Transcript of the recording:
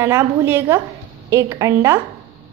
ना भूलिएगा। एक अंडा।